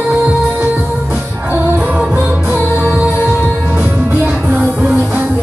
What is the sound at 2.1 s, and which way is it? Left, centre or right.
Music, right.